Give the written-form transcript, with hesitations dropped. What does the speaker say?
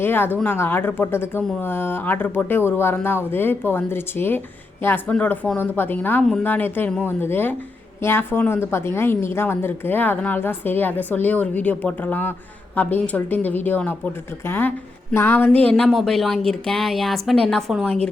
அதுவும் நாங்கள் ஆர்டர் போட்டதுக்கு ஆர்டர் போட்டே ஒரு வாரம் தான் ஆகுது, இப்போ வந்துருச்சு. என் ஹஸ்பண்டோட ஃபோன் வந்து பார்த்திங்கன்னா முந்தா நேற்று என்னமோ வந்தது. என் ஃபோன் வந்து பார்த்திங்கன்னா இன்றைக்கி தான் வந்திருக்கு. அதனால தான் சரி அதை சொல்லியே ஒரு வீடியோ போட்டுடலாம் அப்படின்னு சொல்லிட்டு இந்த வீடியோவை நான் போட்டுட்ருக்கேன். நான் வந்து என்ன மொபைல் வாங்கியிருக்கேன், என் ஹஸ்பண்ட் என்ன ஃபோன் வாங்கியிருக்காரு.